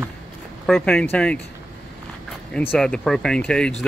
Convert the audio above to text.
Propane tank inside the propane cage.